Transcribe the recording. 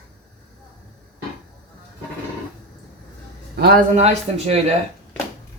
Ağzını açtım şöyle.